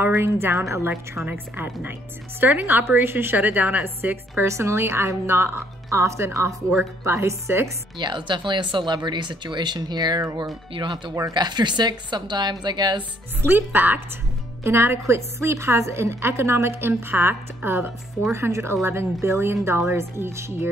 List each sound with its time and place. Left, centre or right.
0.1 s a woman's voice: right
4.5 s a woman's voice: right
8.0 s speech: right
13.4 s a woman's voice: right